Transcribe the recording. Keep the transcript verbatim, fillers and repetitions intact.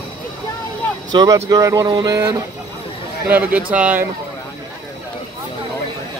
So we're about to go ride Wonder Woman. Gonna have a good time.